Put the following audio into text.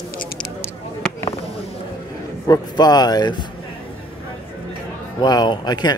Rook 5. Wow, I can't.